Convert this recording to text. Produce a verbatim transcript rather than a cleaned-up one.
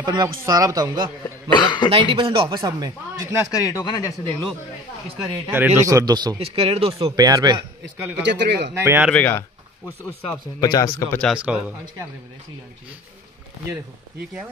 पर मैं आपको सारा बताऊंगा, मतलब ninety percent off है सब में। जितना इसका रेट होगा ना, जैसे देख लो इसका रेट है रेट दो सौ दो सौ इसका रेट दो सौ पंजाह रुपए, इसका पचहत्तर रुपए का, पंजाह रुपए का उस उस हिसाब से पचास का, पचास का होगा। अंश कैमरे में सही आना चाहिए। ये देखो ये क्या है।